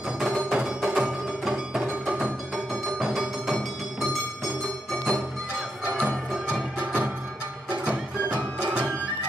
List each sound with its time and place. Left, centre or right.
0.2 s music: centre
5.9 s music: right